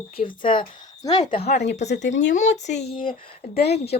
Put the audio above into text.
Це, знаєте, гарні позитивні емоції, день, в